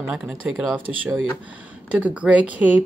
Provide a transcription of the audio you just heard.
I'm not going to take it off to show you. Took a gray cape.